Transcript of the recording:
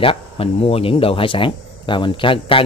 Đó, mình mua những đồ hải sản và mình cân.